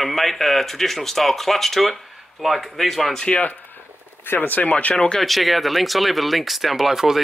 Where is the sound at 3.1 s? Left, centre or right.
Centre.